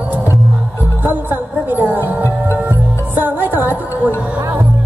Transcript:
คำสั่งพระบิดา สั่งให้ทหารทุกคน